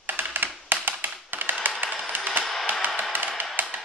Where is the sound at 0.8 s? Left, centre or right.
Right.